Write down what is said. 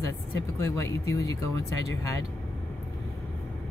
That's typically what you do is you go inside your head.